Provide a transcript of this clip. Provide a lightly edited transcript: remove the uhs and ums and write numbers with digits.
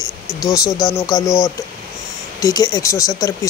200 दानों का लोट, ठीक है, 170 पीस।